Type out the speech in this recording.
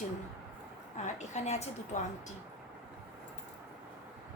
জন্য। আর এখানে আছে দুটো আংটি।